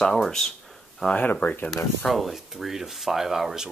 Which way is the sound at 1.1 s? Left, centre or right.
Left.